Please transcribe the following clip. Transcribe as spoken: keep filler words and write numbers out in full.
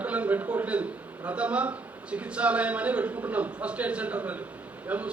పెట్టుకోవట్లేదు, ప్రథమ చికిత్సాలయం అనే పెట్టుకుంటున్నాం, first aid centre అని. మేము.